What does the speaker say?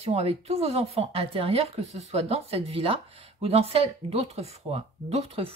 Avec tous vos enfants intérieurs, que ce soit dans cette vie-là ou dans celle d'autrefois.